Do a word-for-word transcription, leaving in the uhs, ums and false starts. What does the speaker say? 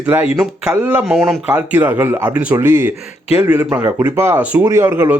இன்னும் கள்ள மௌனம் காக்கிறார்கள் அப்படின்னு சொல்லி கேள்வி எழுப்புனாங்க. குறிப்பாக சூர்யா அவர்கள்.